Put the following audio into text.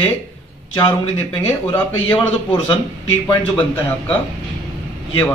4 उंगली नापेंगे और आपका ये वाला जो portion T point जो बनता है आपका, ये वाला।